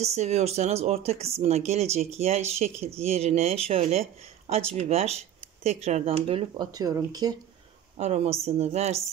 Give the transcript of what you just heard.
Seviyorsanız orta kısmına gelecek yer şekil yerine şöyle acı biber tekrardan bölüp atıyorum ki aromasını versin.